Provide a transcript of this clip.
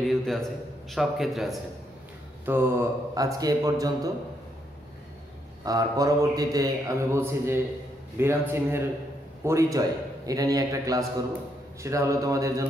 ভিউতে আছে, সব ক্ষেত্রে আছে। তো আজকে এ পর্যন্ত। আর পরবর্তীতে আমি বলছি যে বিরাম চিহ্নের পরিচয়, এটা নিয়ে একটা ক্লাস করব। সেটা হলো তোমাদের জন্য।